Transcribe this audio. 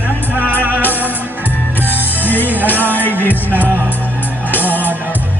Ni hai Việt Nam.